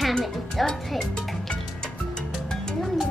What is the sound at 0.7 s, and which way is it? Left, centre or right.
Music, left.